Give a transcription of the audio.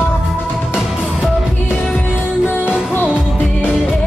Here in the cold.